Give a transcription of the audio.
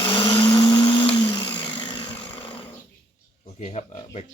โอเคครับไป